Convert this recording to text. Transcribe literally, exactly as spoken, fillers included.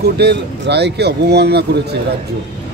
কোর্টের রায়কে অবমাননা করেছে রাজ্য।